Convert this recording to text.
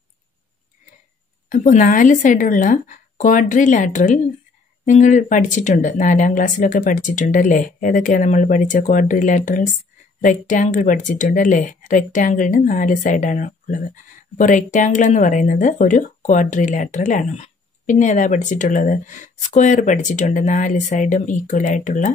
അപ്പോൾ നാല് സൈഡുള്ള ക്വാഡ്രിലാറ്ററൽ നിങ്ങൾ പഠിച്ചിട്ടുണ്ട്, നാലാം ക്ലാസ്സിലൊക്കെ പഠിച്ചിട്ടുണ്ടല്ലേ? ഏതൊക്കെയാണ് നമ്മൾ പഠിച്ച ക്വാഡ്രിലാറ്ററൽസ്? റെക്റ്റാങ്കിൾ പഠിച്ചിട്ടുണ്ട് അല്ലേ? റെക്റ്റാങ്കിളിന് നാല് സൈഡാണ് ഉള്ളത്. അപ്പോൾ റെക്റ്റാങ്കിൾ എന്ന് പറയുന്നത് ഒരു ക്വാഡ്രിലാറ്ററൽ ആണ്. പിന്നെ ഏതാ പഠിച്ചിട്ടുള്ളത്? സ്ക്വയർ പഠിച്ചിട്ടുണ്ട്, നാല് സൈഡും ഈക്വൽ ആയിട്ടുള്ള.